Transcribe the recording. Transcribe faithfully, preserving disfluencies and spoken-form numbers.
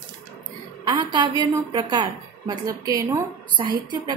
આ કાવ્યનો પ્રકાર, મતલબ કે એનો સાહિત્ય.